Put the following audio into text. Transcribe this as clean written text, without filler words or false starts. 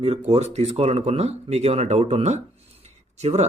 మీరు కోర్స్ తీసుకోవాలనుకున్నా, మీకు ఏమైనా డౌట్ ఉన్నా చివర.